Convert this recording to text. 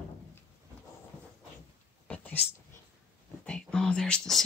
But they, oh, there's the